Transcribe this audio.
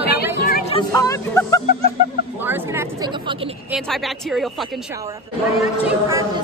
Laura's just hugged. Laura's gonna have to take a fucking antibacterial fucking shower after. I actually.